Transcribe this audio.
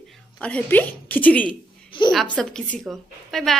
और हैप्पी खिचड़ी आप सब किसी को। Bye bye.